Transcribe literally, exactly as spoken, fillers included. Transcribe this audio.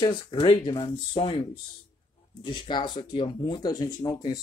Reidman, Sonhos. Descasso aqui, ó, muita gente não tem.